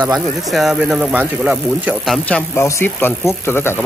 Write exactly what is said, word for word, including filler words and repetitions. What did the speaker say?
Giá bán của chiếc xe bên em đang bán chỉ có là bốn triệu tám trăm, bao ship toàn quốc cho tất cả các bác.